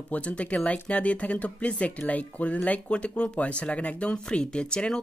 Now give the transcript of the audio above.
পর্যন্ত একটি লাইক না দিয়ে থাকেন তো প্লিজ একটি লাইক করে দিন। লাইক করতে কোনো পয়সা লাগে না, একদম ফ্রিতে। চ্যানেল।